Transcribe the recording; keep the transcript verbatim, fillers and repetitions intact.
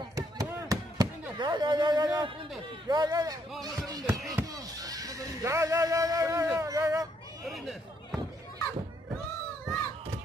Ya, ya, ya, ya, ya. Ya, ya, ya. No, no se rinde. Ya, ya, ya, ya, ya, ya, ya. Se rinde.